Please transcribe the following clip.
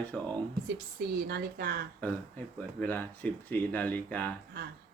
2 14 นาฬิกา เออ ให้เปิดเวลา 14 นาฬิกา ค่ะ